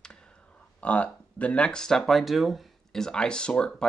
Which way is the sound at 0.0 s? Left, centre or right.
Centre.